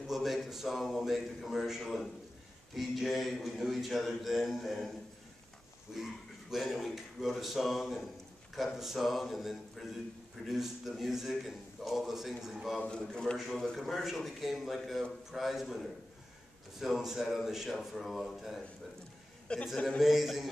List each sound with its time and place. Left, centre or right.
0.0 s a man's voice: centre
5.9 s a man's voice: centre
13.1 s a man's voice: centre
13.4 s a man's voice: centre
19.4 s a sound: centre
20.0 s a man's voice: centre